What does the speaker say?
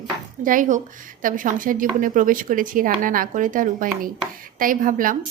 যাই হোক, তবে সংসার জীবনে প্রবেশ করেছি, রান্না না করে তো আর উপায় নেই। তাই ভাবলাম।